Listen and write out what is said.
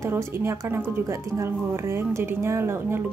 Terus ini akan aku juga tinggal goreng, jadinya lauknya.